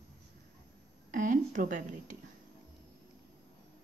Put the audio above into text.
And probability.